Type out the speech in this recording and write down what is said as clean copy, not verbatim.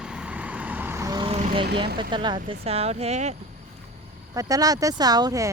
โอ้ยายแย้มไปตลาดแต่เช้าแท้ ไปตลาดแต่เช้าแท้